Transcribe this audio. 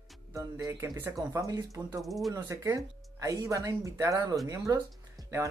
Donde que empieza con families.google no sé qué. Ahí van a invitar a los miembros. Le van